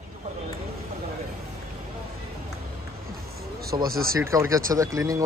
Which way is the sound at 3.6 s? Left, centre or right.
Right.